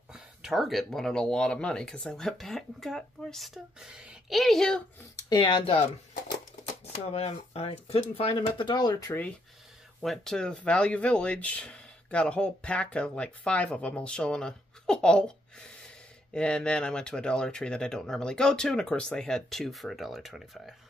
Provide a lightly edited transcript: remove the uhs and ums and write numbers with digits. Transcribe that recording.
Target wanted a lot of money because I went back and got more stuff. Anywho, and so then I couldn't find them at the Dollar Tree. Went to Value Village, got a whole pack of like 5 of them. I'll show in a haul. And then I went to a Dollar Tree that I don't normally go to, and of course they had 2 for $1.25.